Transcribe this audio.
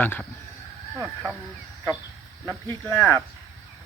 บ้างครับ ก็ทำกับน้ำพริกลาบ